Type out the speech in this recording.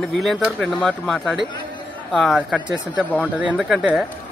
వీలైనంత వరకు రెండు మాటలు మాట్లాడి కట్ చేస్తుంటే బాగుంటుంది. ఎందుకంటే